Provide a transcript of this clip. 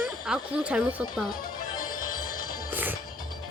아, 궁 잘못 썼다.